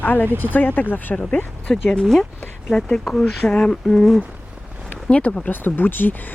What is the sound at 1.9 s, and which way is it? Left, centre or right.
Speech, centre.